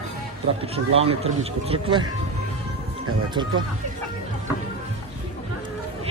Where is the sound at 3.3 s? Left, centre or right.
Centre.